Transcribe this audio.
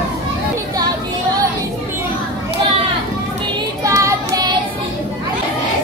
The Holy Spirit, spiritual blessing.